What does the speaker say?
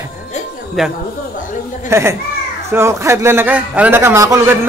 দিয়ক। চ' খাই দিলে এনেকে আৰু এনেকে মাকো লগাই দিলো।